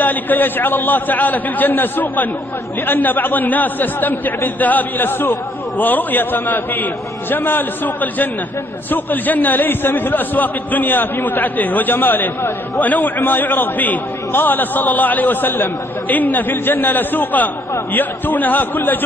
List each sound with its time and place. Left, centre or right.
0.0 s a man's voice: left